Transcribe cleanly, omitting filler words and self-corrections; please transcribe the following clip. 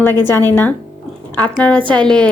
লাগে জানি না, আপনারা চাইলে।